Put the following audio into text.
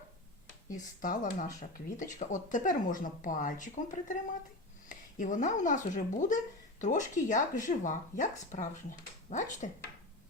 І стала наша квіточка. От тепер можна пальчиком притримати. І вона у нас вже буде трошки як жива, як справжня. Бачите?